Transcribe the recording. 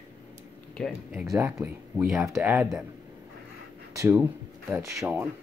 Okay, exactly. We have to add them. 2, that's Sean.